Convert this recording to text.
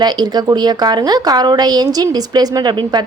இருக்கக்கூடிய காருங்க. காரோட engine displacement அப்படின்னு.